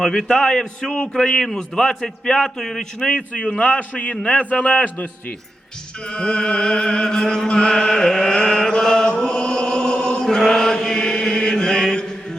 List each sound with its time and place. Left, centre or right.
0.0 s a man's voice: centre
3.1 s a man's voice: left
6.1 s chant: centre